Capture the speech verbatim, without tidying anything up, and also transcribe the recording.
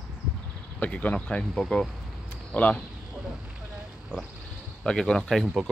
Para que conozcáis un poco. Hola. Hola. Para que conozcáis un poco.